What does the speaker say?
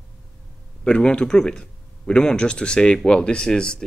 But we want to prove it. We don't want just to say, well, this is